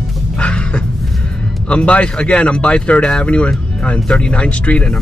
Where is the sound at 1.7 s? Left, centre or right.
Left.